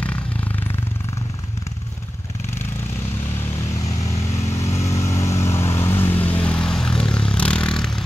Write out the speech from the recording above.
(no speech)